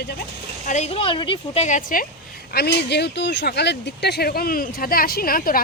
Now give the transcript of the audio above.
যাবে। আর এইগুলো অলরেডি ফুটে গেছে। আমি যেহেতু সকালের দিকটা সেরকম ছাদে আসি না, তো।